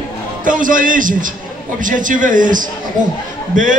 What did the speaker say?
Estamos aí, gente. O objetivo é esse, tá bom? Beijo.